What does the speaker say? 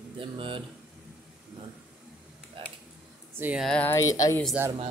Dim mode. And then back. So yeah, I use that in my